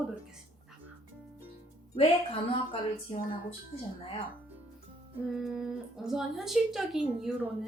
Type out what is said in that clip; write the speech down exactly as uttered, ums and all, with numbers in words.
노력했습니다. 왜 간호학과를 지원하고 싶으셨나요? 음, 우선 현실적인 이유로는